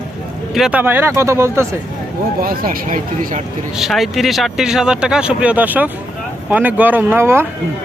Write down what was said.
ক্রেতা ভাইরা কত বলতেছে? ও বাসা 37 38। 37-38 হাজার টাকা। সুপ্রিয় দর্শক, অনেক গরম না বাবা?